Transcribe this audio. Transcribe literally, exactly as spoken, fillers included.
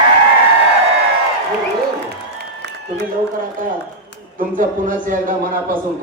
हे येईल. तुम्ही लवकर आता तुमचं पुन्हा एकदा मनापासून.